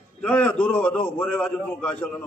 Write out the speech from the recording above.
જય અધૂરો વધો ઉભો રહેવા જો હું કાશલનો.